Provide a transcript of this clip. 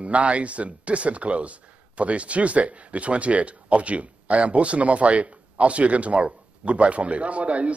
Nice and decent close for this Tuesday, the 28th of June. I am Boason Omofaye. I'll see you again tomorrow. Goodbye from Lagos.